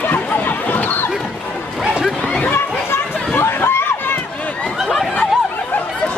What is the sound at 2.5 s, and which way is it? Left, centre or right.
Chatter, left.